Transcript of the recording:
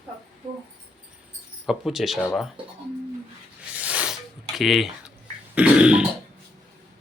పప్పు. పప్పు చేసావా? ఓకే.